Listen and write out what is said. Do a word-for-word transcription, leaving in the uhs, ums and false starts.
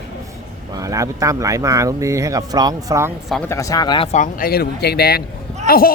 มาแล้วพี่ตั้มไหลมาตรงนี้ให้กับฟรองก์ฟรองก์ฟรองก์จะกระชากแล้วฟรองก์ไอ้หนุ่มกางเกงแดงโอ้โห